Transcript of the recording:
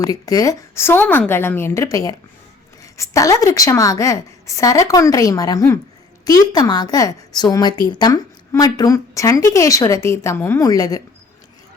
ஊருக்கு சோமங்கலம் என்று பெயர். ஸ்தல விருட்சமாக சரகொன்றை மரமும் தீர்த்தமாக சோம தீர்த்தம் மற்றும் சண்டிகேஸ்வர தீர்த்தமும் உள்ளது.